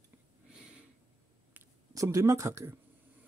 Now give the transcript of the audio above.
Zum Thema Kacke.